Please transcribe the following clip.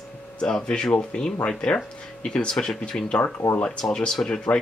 visual theme right there. You can switch it between dark or light. So I'll just switch it right